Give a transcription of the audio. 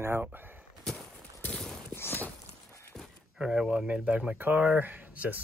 Out. All right, well, I made it back to my car. It's just